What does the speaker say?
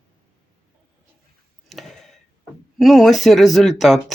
Ну, ось і результат.